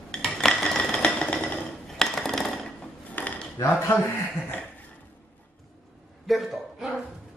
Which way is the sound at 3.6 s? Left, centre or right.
Left.